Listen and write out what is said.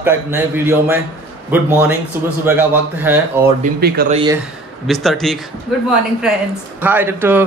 एक नए वीडियो में गुड मॉर्निंग। सुबह सुबह का वक्त है और डिम्पी कर रही है बिस्तर ठीक। Good morning friends. Hi doctor.